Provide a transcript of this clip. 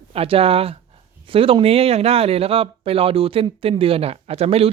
อาจจะ ซื้อตรงนี้ยังได้เลย แล้วก็ไปรอดูสิ้นเดือนอ่ะ อาจจะไม่รู้